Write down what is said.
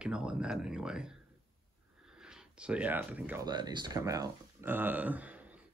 All in that anyway. So yeah, I think all that needs to come out.